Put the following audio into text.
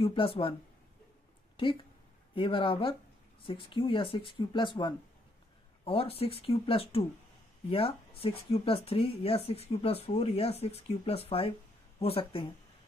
Q plus 1, ठीक, ए बराबर 6q या 6q plus 1 और 6q plus 2 या 6q plus 3 या 6q plus 4 या 6q plus 5 हो सकते हैं।